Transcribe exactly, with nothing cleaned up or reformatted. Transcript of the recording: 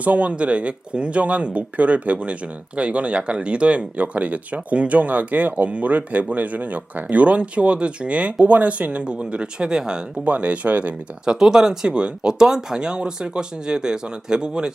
구성원들에게 공정한 목표를 배분해주는, 그러니까 이거는 약간 리더의 역할이겠죠. 공정하게 업무를 배분해주는 역할. 이런 키워드 중에 뽑아낼 수 있는 부분들을 최대한 뽑아내셔야 됩니다. 자, 또 다른 팁은 어떠한 방향으로 쓸 것인지에 대해서는 대부분의